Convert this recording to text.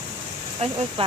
โอ้ยโอ้ยปลา